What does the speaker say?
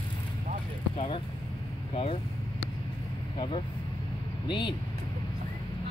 Cover. Cover. Cover. Lean.